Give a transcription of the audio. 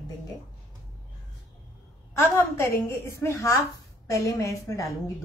देंगे। अब हम करेंगे इसमें हाफ, पहले मैं इसमें डालूंगी।